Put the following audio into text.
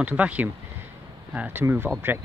Quantum vacuum to move objects.